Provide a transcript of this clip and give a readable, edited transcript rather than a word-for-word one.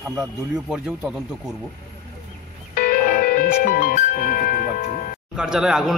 আমরা দলীয় পর্যায়েও তদন্ত করব, আর পুলিশকেও বলবো তদন্ত করবার জন্য। কার্যালয়ে আগুন।